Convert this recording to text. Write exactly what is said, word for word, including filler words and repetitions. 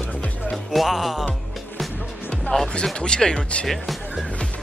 와, 아, 무슨 도시가 이렇지?